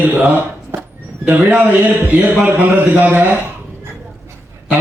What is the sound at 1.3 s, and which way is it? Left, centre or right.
A man's voice, right.